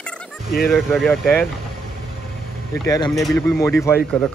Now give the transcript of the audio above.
ये रख गया टायर, ये टायर हमने बिल्कुल मॉडिफाई कर रखा।